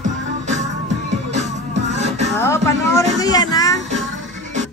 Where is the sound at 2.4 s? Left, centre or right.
Centre.